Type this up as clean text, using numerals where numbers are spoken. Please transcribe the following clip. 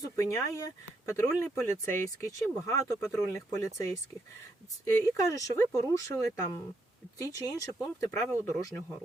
Зупиняє патрульний поліцейський чи багато патрульних поліцейських і каже, що ви порушили там ті чи інші пункти правил дорожнього руху.